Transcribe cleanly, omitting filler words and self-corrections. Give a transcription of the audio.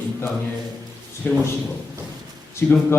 이 땅에 세우시고 지금까지.